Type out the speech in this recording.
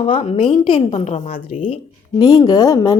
Maintain பண்ணுற மாதிரி நீங்கள்.